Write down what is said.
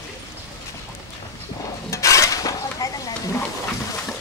ใช้ตั้งนาน